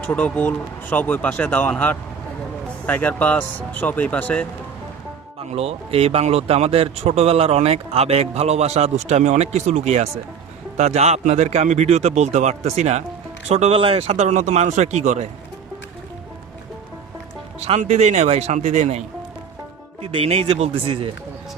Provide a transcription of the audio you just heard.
ছোট পুল সব ওই পাশে, দেওয়ানহাট, টাইগার পাস সব এই পাশে। বাংলো, এই বাংলোতে আমাদের ছোটবেলার অনেক আবেগ, ভালোবাসা, দুষ্টামি অনেক কিছু লুকিয়ে আছে। তা যা আপনাদেরকে আমি ভিডিওতে বলতে পারতেছি না। ছোটবেলায় সাধারণত মানুষরা কি করে, শান্তি দেই নাই ভাই, শান্তি দেই নাই, শান্তি দেই নাই যে বলতেছি যে।